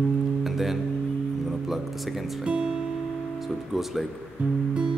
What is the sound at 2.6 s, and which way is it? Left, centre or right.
Music, centre.